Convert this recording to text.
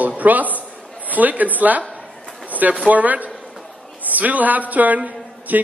Cross, flick and slap, step forward, swivel half turn, kick.